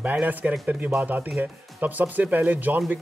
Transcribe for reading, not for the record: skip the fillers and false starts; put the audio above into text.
Bad ass character की बात आती है तब सबसे पहले जॉन विक।